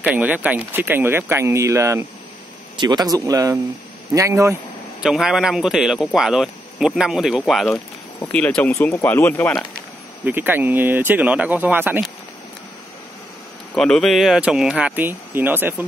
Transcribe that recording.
Cành và ghép cành, chiết cành và ghép cành thì là chỉ có tác dụng là nhanh thôi. Trồng 2-3 năm có thể là có quả rồi, 1 năm có thể có quả rồi, có khi là trồng xuống có quả luôn các bạn ạ. Vì cái cành chiết của nó đã có hoa sẵn ấy. Còn đối với trồng hạt thì nó sẽ